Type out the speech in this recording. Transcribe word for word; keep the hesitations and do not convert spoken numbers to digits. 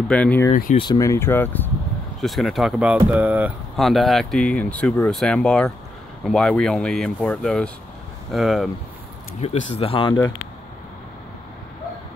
Ben here, Houston Mini Trucks. Just going to talk about the Honda Acty and Subaru Sambar and why we only import those. Um, this is the Honda.